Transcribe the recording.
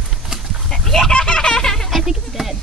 I think it's dead.